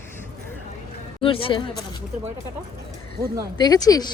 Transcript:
ঘুরছে, দেখেছিস?